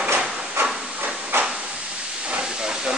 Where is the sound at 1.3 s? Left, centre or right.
Right.